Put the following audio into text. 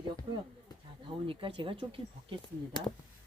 드렸고요. 자, 더우니까 제가 조끼 벗겠습니다.